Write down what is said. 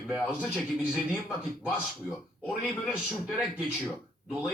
Veya hızlı çekim izlediğim vakit basmıyor. Orayı böyle sürterek geçiyor. Dolayısıyla